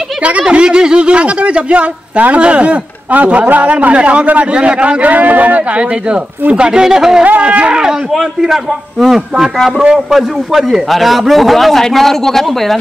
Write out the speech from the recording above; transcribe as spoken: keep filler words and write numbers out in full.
કાકા તમે કીધું છું. કાકા તમે જપજો હાલ. તાણ પછી આ છોકરા આગળ મારી આબરૂ કાઢી. કાંઈ થઈ જશે. ઊંધી કઈ નાખો. શાંતિ રાખો. આ કાબરો પછી ઉપર છે. કાબરો સાઈડમાં કરું ગોગા, તું બૈરાન.